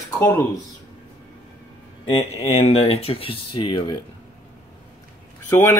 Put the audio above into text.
Korus in the intricacy of it. So when